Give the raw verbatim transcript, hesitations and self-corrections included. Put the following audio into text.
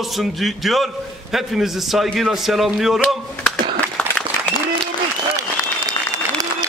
Olsun diyor. Hepinizi saygıyla selamlıyorum. Gururumuz.